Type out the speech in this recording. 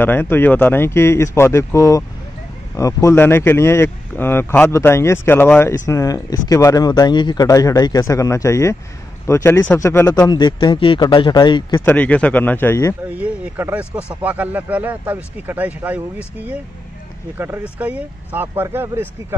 रहे हैं तो ये बता रहे हैं कि इस पौधे को फूल देने के लिए एक खाद बताएंगे। इसके अलावा इसके बारे में बताएंगे कि कटाई छटाई कैसे करना चाहिए। तो चलिए सबसे पहले तो हम देखते हैं कि कटाई छटाई किस तरीके से करना चाहिए। तो ये कटर इसको सफा कर ले पहले, तब इसकी कटाई छटाई होगी इसकी। ये कटर इसका ये साफ करके फिर इसकी।